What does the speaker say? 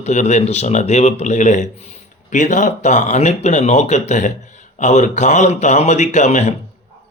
என்று சொன்ன தேவ பிள்ளைகளே, பிதா தான் அனுப்பின நோக்கத்தை அவர் காலம் தாமதிக்காம.